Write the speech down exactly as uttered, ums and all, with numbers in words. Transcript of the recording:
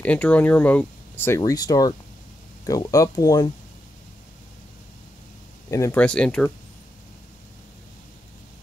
Enter on your remote, say restart, go up one, and then press enter.